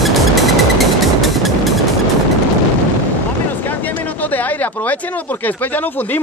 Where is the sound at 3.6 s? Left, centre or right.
Left.